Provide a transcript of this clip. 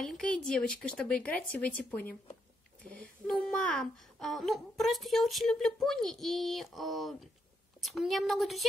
Маленькая девочка, чтобы играть в эти пони. Ну, мам, ну, просто я очень люблю пони, и у меня много друзей.